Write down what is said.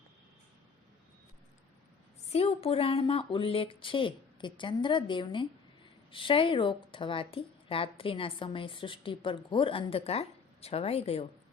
શિવપુરાણમાં ઉલ્લેખ છે કે ચંદ્રદેવને ક્ષય રોગ થવાથી રાત્રિના સમયે સૃષ્ટિ પર ઘોર અંધકાર છવાઈ ગયો.